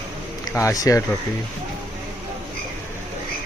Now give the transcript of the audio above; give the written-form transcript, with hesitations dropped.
Asia trophy.